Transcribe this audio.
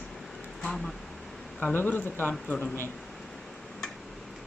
ஆமாம், கழுவுறது காமிக்கணுமே.